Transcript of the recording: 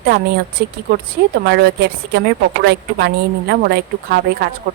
আমি হচ্ছে কি করছি, তোমার ক্যাপসিকামের পকোড়া একটু বানিয়ে নিলাম, ওরা একটু খাবে কাজ করতে।